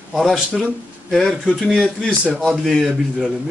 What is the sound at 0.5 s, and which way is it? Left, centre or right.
A man's voice, centre.